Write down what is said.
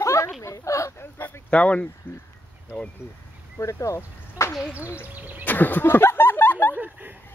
That one. That one too. Where'd it go?